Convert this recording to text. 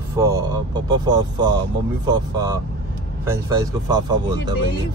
पापा फाफा, मम्मी फाफा, French fries को फाफा बोलता है भाई।